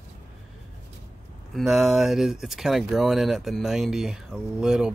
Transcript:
Nah, it's kind of growing in at the 90 a little